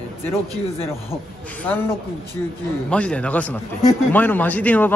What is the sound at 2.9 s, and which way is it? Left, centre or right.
A man's voice, centre.